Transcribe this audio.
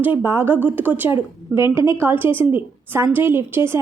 బాగా గుర్తుకొచ్చాడు. వెంటనే కాల్ చేసింది. సంజయ్ లిఫ్ట్ చేశాడు.